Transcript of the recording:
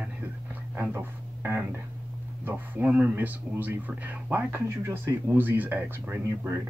And the former Miss Uzi Vert. Why couldn't you just say Uzi's ex, Brittany Bird?